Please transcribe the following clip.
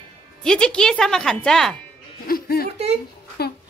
यो चाहिँ केसामा खान्छ?